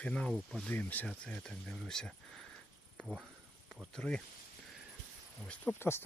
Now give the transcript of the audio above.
Фіналу подивимося, це я так дивлюся по 3. Ось, тобто.